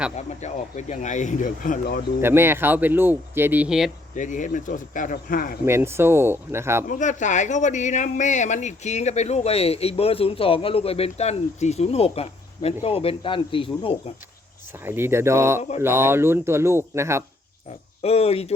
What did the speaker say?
ครับ มันจะออกเป็นยังไง เดี๋ยวก็รอดู แต่แม่เขาเป็นลูก JDH JDH มันโซ่19/5 เมนโซนะครับ มันก็สายเขาก็ดีนะ แม่มันอีกทีก็เป็นลูกไอ้เบอร์02ก็ลูกไอ้เบนตัน406อ่ะเมนโซ่เบนตัน406อ่ะ สายดีเดี๋ยวรอลุ้นตัวลูกนะครับ ครับเอออี